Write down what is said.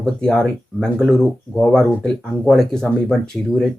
66-ൽ മംഗളൂരു ഗോവ റൂട്ടിൽ അങ്കോളയ്ക്ക് സമീപം ഷിരൂരിൽ